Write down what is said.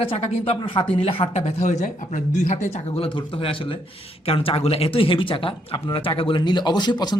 চাকা কিন্তু আপনার হাতে নিলে হাতটা ব্যথা হয়ে যায়, আপনার দুই হাতে চাকাগুলো ধরতে হয় আসলে, কারণ চাকাগুলো এতই হেভি চাকা। আপনারা চাকাগুলো নিলে অবশ্যই পছন্দ।